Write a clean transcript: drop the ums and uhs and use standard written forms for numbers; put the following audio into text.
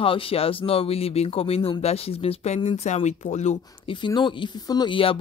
How she has not really been coming home, that she's been spending time with Paulo. If you follow Iyabo.